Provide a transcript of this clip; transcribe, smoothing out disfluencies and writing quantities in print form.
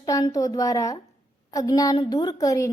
દ્રષ્ટાંતો દ્વારા અજ્ઞાન દૂર કરીને.